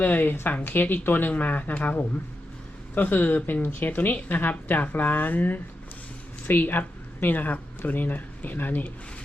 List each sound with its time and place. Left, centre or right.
0.0 s speech: left